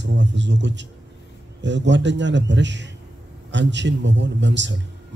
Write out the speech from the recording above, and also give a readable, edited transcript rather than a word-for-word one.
አፍዞ ቁጭ። ጓደኛ ነበረሽ አንቺን መሆን መምሰል።